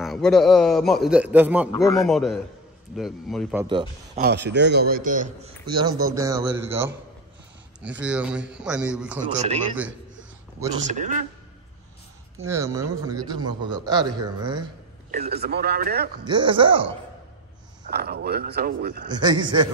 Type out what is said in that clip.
Where the that's my, where Momo that? That money popped up. Oh shit, there you go right there. We got him broke down, ready to go. You feel me? Might need to be cleaned up a little bit. What you sit in there? Yeah, man, we're finna get this motherfucker up out of here, man. Is the motor already out? Yeah, it's out. Oh, well, it's over with. He said.